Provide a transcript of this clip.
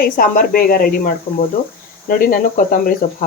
ಈ ಸಾಂಬಾರು ಬೇಗ ರೆಡಿ ಮಾಡ್ಕೊಬೋದು. ನೋಡಿ, ನಾನು ಕೊತ್ತಂಬರಿ ಸೊಪ್ಪು.